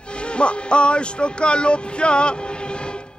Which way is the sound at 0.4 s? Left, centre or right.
Left.